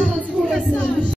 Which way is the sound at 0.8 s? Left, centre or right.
Left.